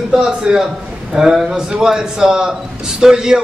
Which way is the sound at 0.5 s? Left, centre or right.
Centre.